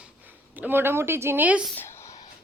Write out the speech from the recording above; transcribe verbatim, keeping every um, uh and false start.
মোটামুটি জিনিস।